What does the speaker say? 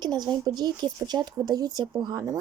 Назвемо події, які спочатку видаються поганими.